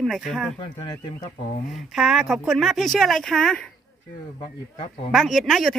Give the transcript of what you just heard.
เลยค่ะ เชิญเพื่อนๆทานไอติมครับผม ค่ะ ขอบคุณมากพี่ชื่ออะไรคะ ชื่อบังอิบครับผม บางอิดนะอยู่